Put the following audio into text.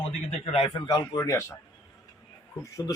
মধ্যে কিন্তু একটা রাইফেল গাউন করে নিয়ে আসা, খুব সুন্দর।